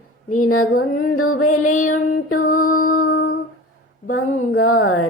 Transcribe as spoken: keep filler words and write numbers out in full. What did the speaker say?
ನಿನಗೊಂದು ಬೆಲೆಯುಂಟು ಬಂಗಾರ.